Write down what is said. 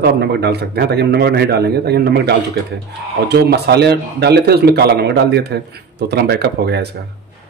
तो आप नमक डाल सकते हैं, ताकि हम नमक नहीं डालेंगे, ताकि हम नमक डाल चुके थे और जो मसाले डाले थे उसमें काला नमक डाल दिए थे, तो उतना बैकअप हो गया इसका।